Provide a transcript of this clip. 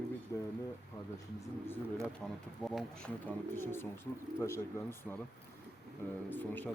Gibi değerli kardeşimizin bizi böyle tanıtıp Van kuşunu tanıttığı için sonsuz teşekkürlerimi sunarım. Sonuçta.